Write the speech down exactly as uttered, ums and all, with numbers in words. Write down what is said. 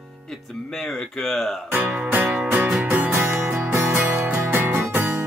It's America.